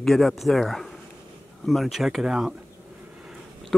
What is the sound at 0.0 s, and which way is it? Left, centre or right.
Speech, centre.